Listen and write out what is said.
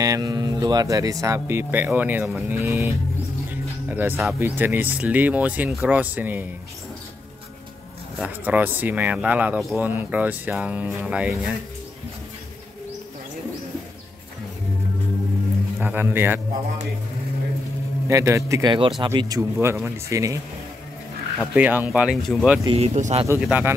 Luar dari sapi PO nih teman, nih ada sapi jenis Limousin Cross ini, entah cross simental ataupun cross yang lainnya. Kita akan lihat, ini ada 3 ekor sapi jumbo teman di sini. Tapi yang paling jumbo di itu satu kita akan